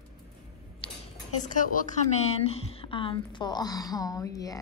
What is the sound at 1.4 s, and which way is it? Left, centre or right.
A woman's voice, left.